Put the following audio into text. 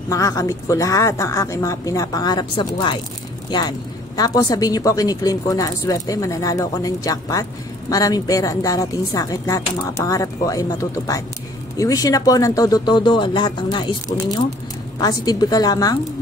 Makakamit ko lahat ang aking mga pinapangarap sa buhay. Yan. Tapos sabihin niyo po, kiniklaim ko na ang swerte, mananalo ako ng jackpot. Maraming pera ang darating sa akin, lahat ng mga pangarap ko ay matutupad. I-wish niyo na po ng todo-todo ang lahat ng nais po ninyo. Positive ka lamang.